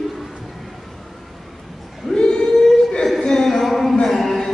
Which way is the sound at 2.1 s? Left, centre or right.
Left.